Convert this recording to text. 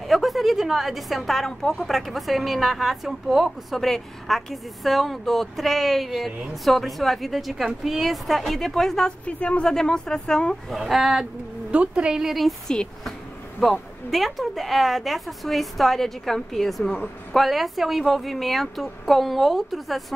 Eu gostaria de sentar um pouco para que você me narrasse um pouco sobre a aquisição do trailer, sobre sua vida de campista, e depois nós fizemos a demonstração do trailer em si. Bom, dentro dessa sua história de campismo, qual é seu envolvimento com outros assuntos?